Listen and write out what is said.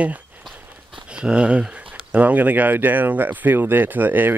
So, and I'm going to go down that field there to the area.